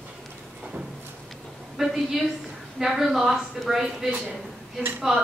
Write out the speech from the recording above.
But the youth never lost the bright vision his father.